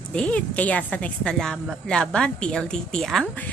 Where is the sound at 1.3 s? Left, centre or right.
Centre.